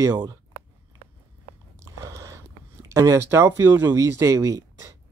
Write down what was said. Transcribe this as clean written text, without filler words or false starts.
And we have Starfield's release date leaked.